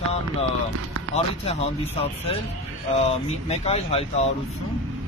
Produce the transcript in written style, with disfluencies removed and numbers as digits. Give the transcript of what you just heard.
Առիթ է հանդիսացել մեկ այլ հայտարարություն։